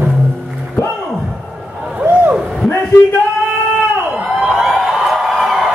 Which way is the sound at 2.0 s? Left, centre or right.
Right.